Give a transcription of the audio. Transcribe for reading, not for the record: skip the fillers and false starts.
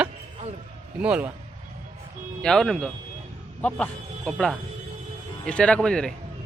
ನಿಮ್ಮ ಅಲ್ವಾ? ಯಾವ ನಿಮ್ಮದು? ಕೊಪ್ಪಳ. ಕೊಪ್ಪಳ. ಎಷ್ಟು ಹಾಕಿ ಬಂದಿದ್ರಿ?